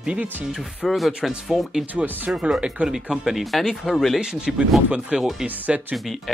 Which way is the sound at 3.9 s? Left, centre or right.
Centre.